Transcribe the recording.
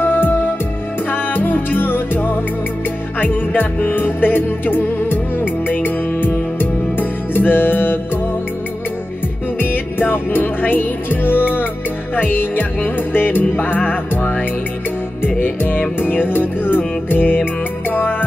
Tháng chưa tròn anh đặt tên chúng mình, giờ con biết đọc hay chưa, hay nhắc tên ba hoài để em nhớ thương thêm. Hoa.